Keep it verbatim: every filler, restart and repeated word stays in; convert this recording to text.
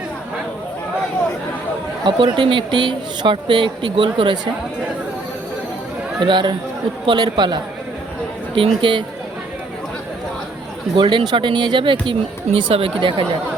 অপর টিম একটি শট পেয়ে একটি গোল করেছে। এবার উৎপলের পালা, টিমকে গোল্ডেন শটে নিয়ে যাবে কি মিস হবে কি দেখা যাক।